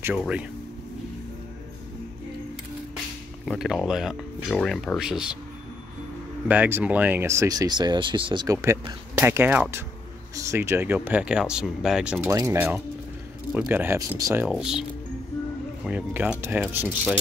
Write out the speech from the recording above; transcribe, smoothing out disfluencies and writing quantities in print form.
Jewelry. Look at all that. Jewelry and purses. Bags and bling, as Cece says. She says, go pack out. CJ, go pack out some bags and bling now. We've got to have some sales. We have got to have some sales.